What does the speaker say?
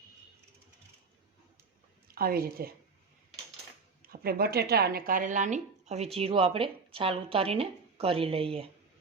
આવી રીતે આપણે બટેટા અને કારેલાની આવી જીરું આપણે છાલ ઉતારીને કરી લઈએ.